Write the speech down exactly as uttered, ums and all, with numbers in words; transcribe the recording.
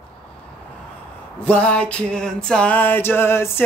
Why can't I just